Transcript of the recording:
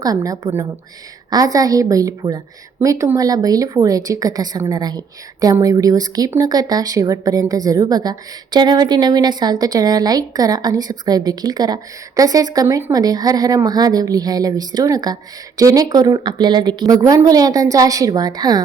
कामना पूर्ण हो. आज आहे बैलपोळा. मी तुम्हाला बैलपोळ्याची कथा सांगणार आहे, त्यामुळे व्हिडिओ स्किप न करता शेवटपर्यंत जरूर बघा. चॅनलवरती नवीन असाल तर चॅनलला लाईक करा आणि सबस्क्राईब देखील करा. तसेच कमेंटमध्ये हर हर महादेव लिहायला विसरू नका, जेणेकरून आपल्याला देखील भगवान भोलेनाथांचा आशीर्वाद हा.